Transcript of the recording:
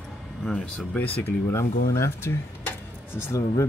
Alright, so basically what I'm going after is this little